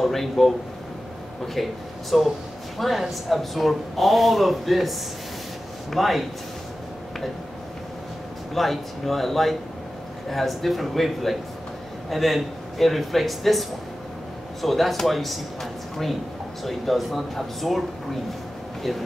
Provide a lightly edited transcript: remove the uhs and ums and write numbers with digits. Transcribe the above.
Rainbow. Okay, so plants absorb all of this light. Light, you know, a light has different wavelength, and then it reflects this one. So that's why you see plants green. So it does not absorb green. It